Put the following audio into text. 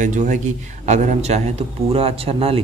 जो है कि अगर हम चाहें तो पूरा अक्षर ना लिखें।